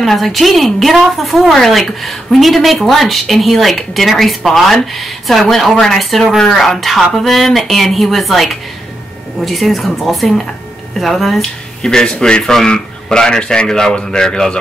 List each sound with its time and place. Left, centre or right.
0.0 s a woman's voice: centre
11.8 s speech: centre